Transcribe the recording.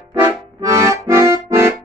(no speech)